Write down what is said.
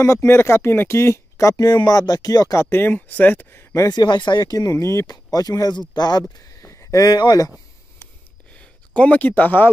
A primeira capina aqui, capinha o mato aqui, ó, catemos, certo? Melancia vai sair aqui no limpo, ótimo resultado. É, olha, como aqui tá ralo,